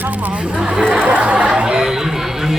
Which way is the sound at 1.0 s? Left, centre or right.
Right.